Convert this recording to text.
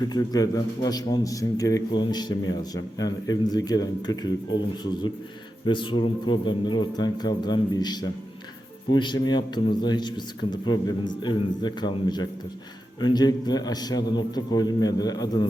Kötülüklerden ulaşmanız için gerekli olan işlemi yazacağım. Yani evinize gelen kötülük, olumsuzluk ve sorun problemleri ortadan kaldıran bir işlem. Bu işlemi yaptığımızda hiçbir sıkıntı probleminiz evinizde kalmayacaktır. Öncelikle aşağıda nokta koyduğum yerlere adınızı